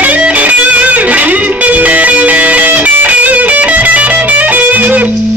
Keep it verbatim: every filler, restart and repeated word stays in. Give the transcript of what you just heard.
(no speech)